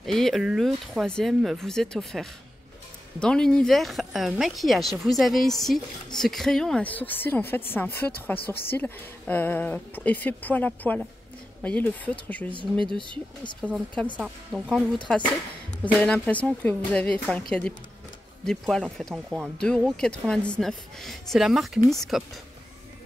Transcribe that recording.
Et le troisième vous est offert. Dans l'univers maquillage, vous avez ici ce crayon à sourcils. En fait, c'est un feutre à sourcils effet poil à poil. Vous voyez le feutre, je vais zoomer dessus, il se présente comme ça. Donc quand vous tracez, vous avez l'impression que vous avez, enfin qu'il y a des poils en fait, en gros, hein, 2,99 €. C'est la marque Miscop.